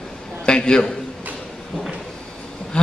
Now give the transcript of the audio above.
Thank you.